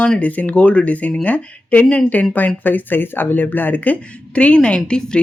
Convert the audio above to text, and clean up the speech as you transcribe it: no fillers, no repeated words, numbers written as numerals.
Design, gold டிசைனுங்க. 10 and 10.5 size அவைலபிளாக இருக்குது. 390 free.